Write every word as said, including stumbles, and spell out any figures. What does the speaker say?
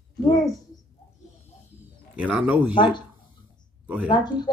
Yes. And I know he. Like, Go ahead. Like he.